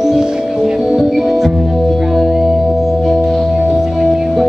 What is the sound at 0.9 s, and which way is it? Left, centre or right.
Music, centre.